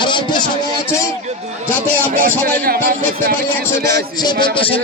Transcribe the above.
আর অল্প সময় আছে, যাতে আমরা সবাই ইফতারি করতে পারি একসাথে, সে প্রত্যাশা।